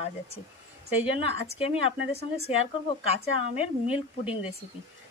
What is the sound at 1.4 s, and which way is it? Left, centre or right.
Speech, centre.